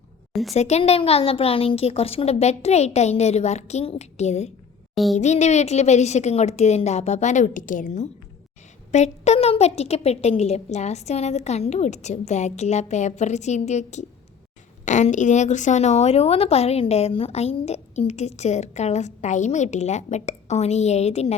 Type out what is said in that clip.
Second time കളഞ്ഞപ്പോഴാണ് എനിക്ക് കുറച്ചും കൂടെ ബെറ്റർ ആയിട്ട് അതിന്റെ ഒരു വർക്കിംഗ് കിട്ടിയത്. ഇത് എന്റെ വീട്ടിൽ പരീക്ഷയ്ക്കും കൊടുത്തത് എന്റെ ആപ്പാപ്പാന്റെ കുട്ടിക്കായിരുന്നു. പെട്ടെന്നും പറ്റിക്കപ്പെട്ടെങ്കിലും ലാസ്റ്റ് അവനത് കണ്ടുപിടിച്ചു. ബാക്കിൽ ആ പേപ്പർ ചീന്തി നോക്കി. ആൻഡ് ഇതിനെക്കുറിച്ച് അവൻ ഓരോന്ന് പറയുന്നുണ്ടായിരുന്നു. അതിന്റെ എനിക്ക് ചേർക്കാനുള്ള ടൈം കിട്ടിയില്ല. ബട്ട് ഓൻ എഴുതി.